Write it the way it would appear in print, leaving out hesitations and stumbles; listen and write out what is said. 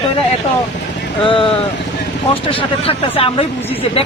এত কষ্টের সাথে থাকতেছে, আমরাই বুঝি যে।